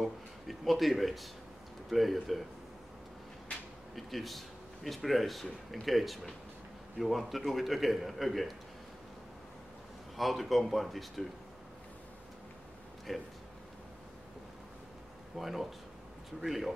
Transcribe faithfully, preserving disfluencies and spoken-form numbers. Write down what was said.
It motivates the player there. It gives inspiration, engagement. You want to do it again and again. How to combine this to health? Why not? It's really